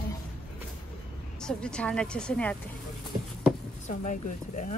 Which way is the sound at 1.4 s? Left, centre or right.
Centre.